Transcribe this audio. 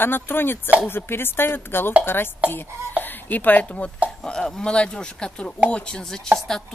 Она тронется, уже перестает головка расти. И поэтому вот молодежь, которая очень за чистоту.